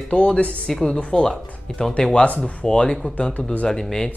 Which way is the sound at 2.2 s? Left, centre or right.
Left.